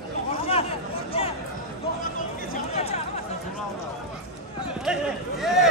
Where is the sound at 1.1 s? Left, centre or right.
Centre.